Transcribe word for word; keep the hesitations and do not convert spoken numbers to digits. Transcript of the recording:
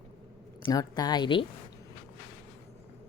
ನೋಡ್ತಾ ಇರಿ.